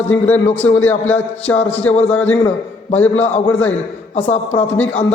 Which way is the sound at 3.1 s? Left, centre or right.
Left.